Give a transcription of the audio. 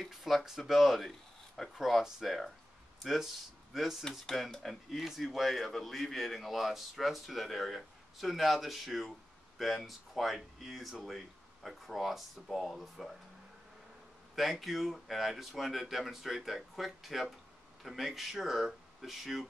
Flexibility across there. This has been an easy way of alleviating a lot of stress to that area, so now the shoe bends quite easily across the ball of the foot. Thank you, and I just wanted to demonstrate that quick tip to make sure the shoe